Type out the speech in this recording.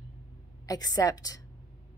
Except.